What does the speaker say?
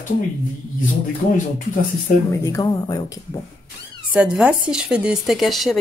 Ils ont des gants, ils ont tout un système. Mais des gants, ouais, ok, bon. Ça te va si je fais des steaks hachés avec